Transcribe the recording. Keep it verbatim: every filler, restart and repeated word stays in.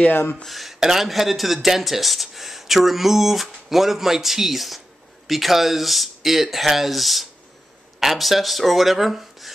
M and I'm headed to the dentist to remove one of my teeth because it has abscessed or whatever.